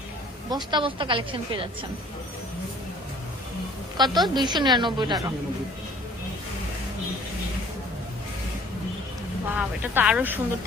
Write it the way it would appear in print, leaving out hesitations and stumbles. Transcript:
বস্তা বস্তা কালেকশন পেয়ে যাচ্ছেন। কত? 299 টাকা। ওয়াও, এটা তো আরো সুন্দর।